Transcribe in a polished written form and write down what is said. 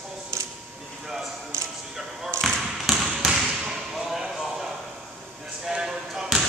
Closer, and then he realizes what's going on. So you got the heart. This guy.